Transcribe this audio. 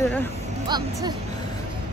Mantı.